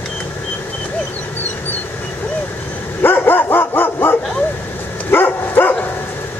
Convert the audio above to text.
No.